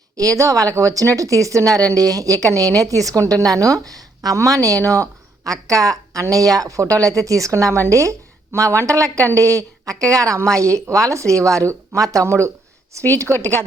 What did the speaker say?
ఏదో వాళ్ళకి వచ్చినట్టు తీస్తున్నారండి. ఇక నేనే తీసుకుంటున్నాను. అమ్మ, నేను, అక్క, అన్నయ్య ఫోటోలు అయితే తీసుకున్నామండి. మా వంటలక్కండి, అక్కగారు అమ్మాయి, వాళ్ళ శ్రీవారు, మా తమ్ముడు స్వీట్ కొట్టుగా.